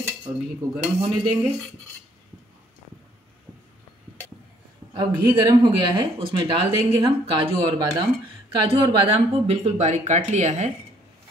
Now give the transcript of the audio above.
और घी को गर्म होने देंगे। अब घी गर्म हो गया है, उसमें डाल देंगे हम काजू और बादाम। काजू और बादाम को बिल्कुल बारीक काट लिया है।